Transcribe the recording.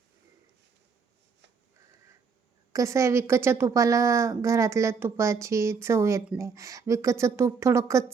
कसं आहे, विकतच्या तुपाला घरातल्या तुपाची चव येत नाही. विकतचं तूप थोडं कच्चं.